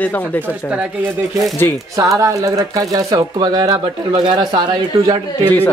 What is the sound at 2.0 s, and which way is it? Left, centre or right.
Speech, right.